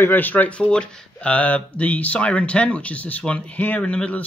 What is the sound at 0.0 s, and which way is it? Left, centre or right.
Speech, left.